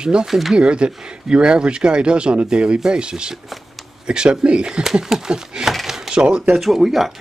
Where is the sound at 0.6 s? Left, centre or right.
Centre.